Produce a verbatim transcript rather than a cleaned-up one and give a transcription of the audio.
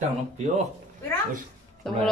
Lebih oh. Pira? Wis.